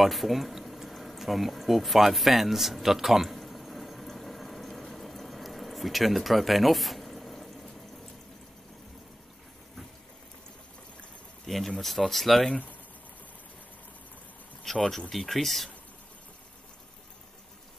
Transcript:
Form from warp5fans.com. If we turn the propane off, the engine would start slowing, charge will decrease.